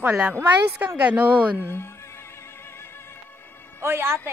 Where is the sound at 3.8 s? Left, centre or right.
Right.